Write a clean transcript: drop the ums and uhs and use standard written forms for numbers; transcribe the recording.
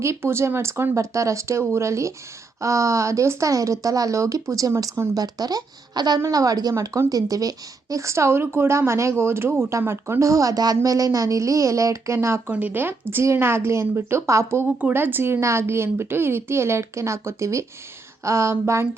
ಪೂಜೆ ಮಾಡಿಸ್ಕೊಂಡು ಬರ್ತಾರಷ್ಟೇ. ಊರಲ್ಲಿ ದೇವಸ್ಥಾನ ಇರುತ್ತಲ್ಲ, ಅಲ್ಲಿ ಹೋಗಿ ಪೂಜೆ ಮಾಡಿಸ್ಕೊಂಡು ಬರ್ತಾರೆ. ಅದಾದಮೇಲೆ ನಾವು ಅಡುಗೆ ಮಾಡ್ಕೊಂಡು ತಿಂತೀವಿ. ನೆಕ್ಸ್ಟ್ ಅವರು ಕೂಡ ಮನೆಗೆ ಹೋದರು ಊಟ ಮಾಡಿಕೊಂಡು. ಅದಾದಮೇಲೆ ನಾನಿಲ್ಲಿ ಎಲೆ ಅಡಿಕೆನ ಹಾಕ್ಕೊಂಡಿದ್ದೆ, ಜೀರ್ಣ ಆಗಲಿ ಅಂದ್ಬಿಟ್ಟು. ಪಾಪುಗೂ ಕೂಡ ಜೀರ್ಣ ಆಗಲಿ ಅಂದ್ಬಿಟ್ಟು ಈ ರೀತಿ ಎಲೆ ಅಡಿಕೆನ ಹಾಕ್ಕೋತೀವಿ. ಬಾಣಂತಿ.